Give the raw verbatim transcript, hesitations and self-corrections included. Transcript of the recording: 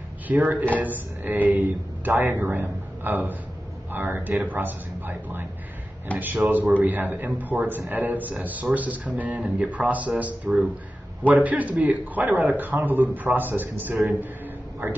Here is a diagram of our data processing pipeline, and it shows where we have imports and edits as sources come in and get processed through what appears to be quite a rather convoluted process considering our